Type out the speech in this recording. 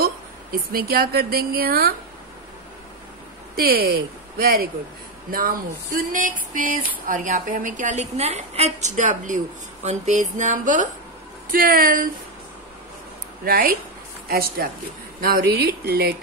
इसमें क्या कर देंगे हम? Tick. Very good. Now move to next page. और यहाँ पे हमें क्या लिखना है? HW on page number 12, right? HW. Now read it. Let